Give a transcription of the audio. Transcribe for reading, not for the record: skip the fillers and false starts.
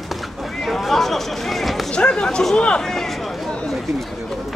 Čekaj, čuva!